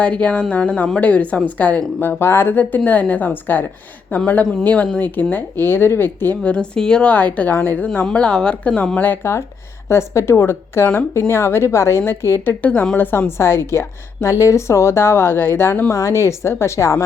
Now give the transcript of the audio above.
സംസാരിക്കണമെന്നാണ് നമ്മുടെ ഒരു സംസ്കാരം, ഭാരതത്തിന്റെ തന്നെ സംസ്കാരം. നമ്മളുടെ മുന്നിൽ വന്ന് നിൽക്കുന്ന ഏതൊരു വ്യക്തിയും വെറും സീറോ ആയിട്ട് കാണരുത്. നമ്മൾ അവർക്ക് നമ്മളെക്കാൾ റെസ്പെക്റ്റ് കൊടുക്കണം. പിന്നെ അവർ പറയുന്ന കേട്ടിട്ട് നമ്മൾ സംസാരിക്കുക, നല്ലൊരു ശ്രോതാവാകുക. ഇതാണ് മാനേഴ്സ്. പക്ഷേ ആ